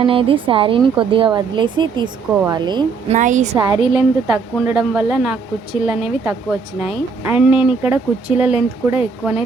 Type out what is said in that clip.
అనేది శారీని కొద్దిగా వదిలేసి తీసుకోవాలి. నా ఈ శారీ లెంత్ తక్కువ ఉండడం వల్ల నాకు కుచ్చిళ్ళు అనేవి తక్కువ వచ్చినాయి. అండ్ నేను ఇక్కడ కుచ్చిళ్ళ లెంత్ కూడా ఎక్కువనే.